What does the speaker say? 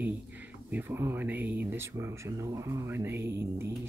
We have R and A in this row, so no R and A in these.